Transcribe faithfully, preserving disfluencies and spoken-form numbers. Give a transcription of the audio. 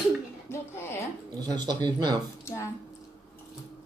Okay. Is that stuck in his mouth? Yeah.